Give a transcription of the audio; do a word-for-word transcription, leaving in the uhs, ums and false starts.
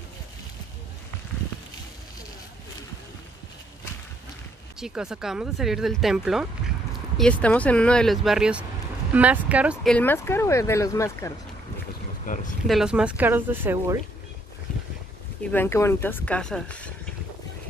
Chicos, acabamos de salir del templo y estamos en uno de los barrios más caros, el más caro de los más caros. De los más caros. De los más caros de Seúl. Y vean qué bonitas casas.